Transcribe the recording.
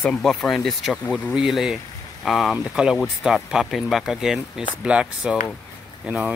Some buffering, this truck would really, the color would start popping back again. It's black, so you know,